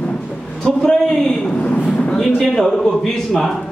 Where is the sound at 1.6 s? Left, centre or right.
Left.